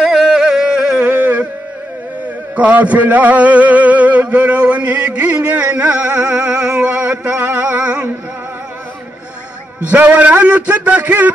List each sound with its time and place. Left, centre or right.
0.0 s carnatic music: centre; by 1.5 s right
2.5 s a sound: centre
9.8 s a man's voice: centre